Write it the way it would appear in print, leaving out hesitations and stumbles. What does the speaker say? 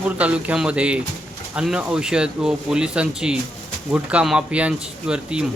तालुक्यामध्ये अन्न औषध व पोलिसांची गुटखा माफियांवरती.